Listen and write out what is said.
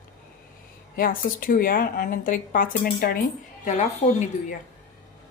हे असंच ठेवूया आणि नंतर एक 5 मिनिटांनी त्याला फोडणी देऊया.